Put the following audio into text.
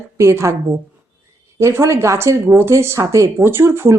পেয়ে থাকবো। এর ফলে গাছের গ্রোথের সাথে প্রচুর ফুল।